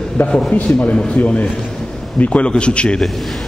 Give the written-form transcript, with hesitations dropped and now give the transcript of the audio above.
Dà fortissima l'emozione di quello che succede.